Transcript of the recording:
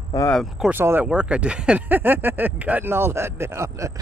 Of course, all that work I did, cutting all that down.